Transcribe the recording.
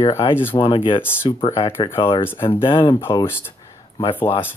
I just want to get super accurate colors, and then in post, my philosophy.